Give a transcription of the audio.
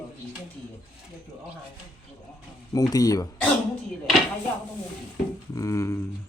มุงทีบ่ มุงทีเลยถ้ายากก็ต้องมุงที อืม